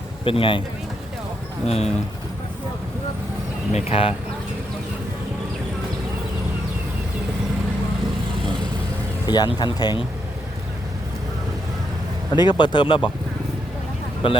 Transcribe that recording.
เป็นไง แม่ค้า ขยันขันแข็ง อันนี้ก็เปิดเทอมแล้วบอก